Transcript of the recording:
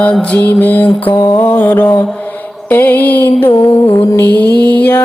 আজিম কর এই দুনিয়া।